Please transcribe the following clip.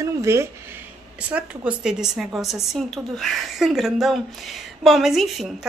Não vê. Sabe que eu gostei desse negócio assim, tudo grandão? Bom, mas enfim, tá.